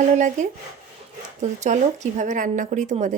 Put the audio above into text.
লাগে। তো চলো কিভাবে রান্না করি তোমাদের।